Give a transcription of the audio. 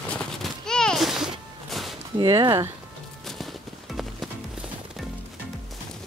Yeah.